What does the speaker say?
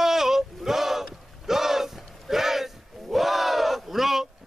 1, 2, 3, 1.